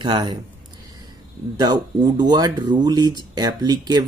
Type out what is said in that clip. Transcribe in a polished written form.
है। The Woodward rule is applicable.